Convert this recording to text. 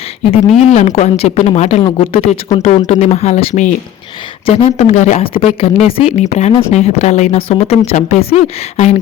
ఇది నీ ఇల్లు అనుకో అని చెప్పిన మాటలను గుర్తు తెచ్చుకుంటూ ఉంటుంది మహాలక్ష్మి. జనార్దన్ గారి ఆస్తిపై కన్నేసి నీ ప్రాణ స్నేహితురాలైన సుమతిని చంపేసి ఆయన